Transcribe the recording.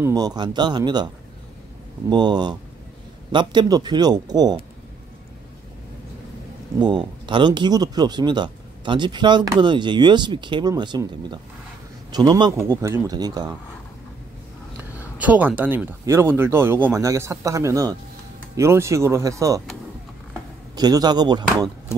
뭐 간단합니다. 뭐 납땜도 필요 없고 뭐 다른 기구도 필요 없습니다. 단지 필요한 거는 이제 USB 케이블만 있으면 됩니다. 전원만 공급해주면 되니까 초간단입니다. 여러분들도 요거 만약에 샀다 하면은 이런 식으로 해서 개조 작업을 한번.